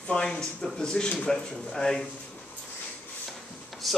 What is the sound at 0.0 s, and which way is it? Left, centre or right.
Speech, left.